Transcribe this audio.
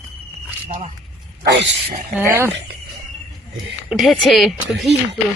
হ্যাঁ। উঠেছে ভিড় পুরো।